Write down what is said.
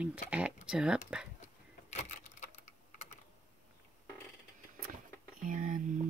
To act up. And